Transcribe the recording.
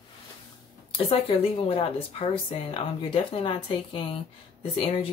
It's like you're leaving without this person. You're definitely not taking this energy.